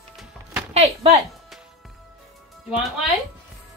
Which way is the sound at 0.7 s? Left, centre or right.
Right.